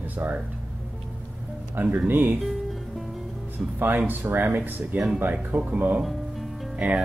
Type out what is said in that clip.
His art. Underneath, some fine ceramics again by Kokomo, and